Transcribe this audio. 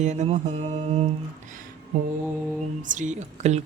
नमः. ओम श्री अक्कल.